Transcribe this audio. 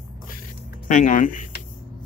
Hang on.